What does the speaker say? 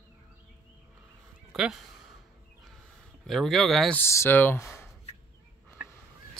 Okay. There we go, guys. So